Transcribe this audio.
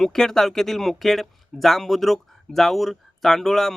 मुखेड तालुक्यातील मुखेड, जांब बुद्रुक, जाऊर, चांडोळा,